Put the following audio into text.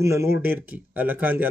نور ډیر کړي هلکان دې.